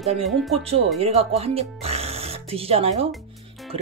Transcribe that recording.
그 다음에 홍고추 이래갖고 한 입 팍 드시잖아요.